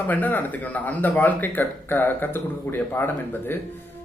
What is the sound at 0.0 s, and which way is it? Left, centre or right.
Speech, left.